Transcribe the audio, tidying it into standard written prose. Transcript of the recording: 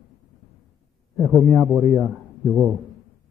Έχω μια απορία κι εγώ.